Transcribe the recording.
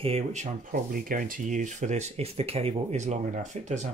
Here, which I'm probably going to use for this if the cable is long enough. It does have